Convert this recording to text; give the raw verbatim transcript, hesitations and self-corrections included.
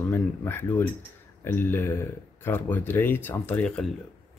من محلول الكربوهيدرات عن طريق.